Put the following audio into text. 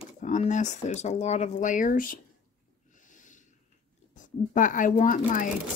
On this, there's a lot of layers, but I want my